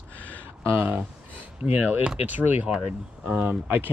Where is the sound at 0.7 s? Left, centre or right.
Right.